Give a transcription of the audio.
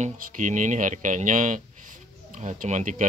Segini ini harganya cuma 3.